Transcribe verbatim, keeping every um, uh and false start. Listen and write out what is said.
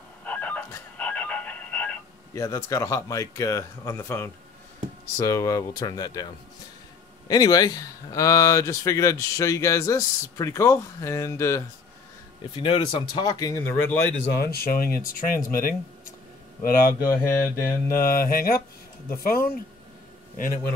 Yeah, that's got a hot mic uh, on the phone, so uh, we'll turn that down. Anyway, uh, just figured I'd show you guys this. It's pretty cool. And uh, if you notice, I'm talking and the red light is on, showing it's transmitting. But I'll go ahead and uh, hang up the phone, and it went.